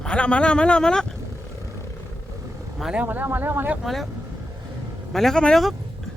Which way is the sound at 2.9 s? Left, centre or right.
Right.